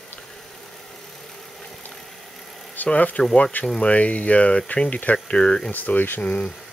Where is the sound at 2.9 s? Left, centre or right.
Left.